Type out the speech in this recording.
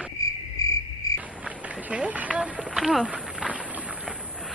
Oh.